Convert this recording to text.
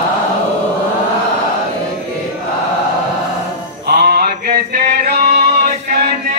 आग से रोशन।